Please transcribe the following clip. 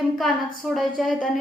कानात सोडायचे आहेत आणि.